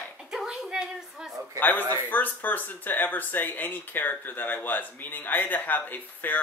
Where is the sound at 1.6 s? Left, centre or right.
Left.